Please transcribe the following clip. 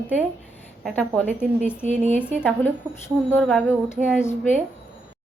একটা পলিথিন বিছিয়ে নিয়েছি, তাহলে খুব সুন্দরভাবে উঠে আসবে।